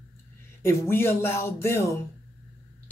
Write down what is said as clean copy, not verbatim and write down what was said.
If we allow them